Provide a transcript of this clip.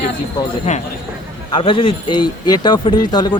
জি পাওয়া যায়। হ্যাঁ। আর ভাই, যদি এই এটাও ফেটে যায় তাহলে?